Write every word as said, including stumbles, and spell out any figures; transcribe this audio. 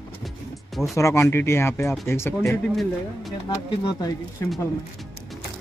बहुत सारा क्वांटिटी है यहाँ पे, आप देख सकते हैं। क्वान्टिटी मिल जाएगा। ये नाक की नथ आएगी सिंपल में।